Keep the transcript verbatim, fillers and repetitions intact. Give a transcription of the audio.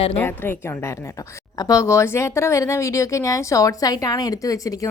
യാത്രയൊക്കെ ഉണ്ടായിരുന്നു കേട്ടോ. അപ്പോൾ ഘോഷയാത്ര വരുന്ന വീഡിയോ ഒക്കെ ഞാൻ ഷോർട്സ് ആയിട്ടാണ് എടുത്തു വെച്ചിരിക്കുന്നത്.